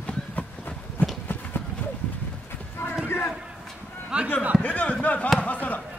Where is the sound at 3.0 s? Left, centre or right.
Left.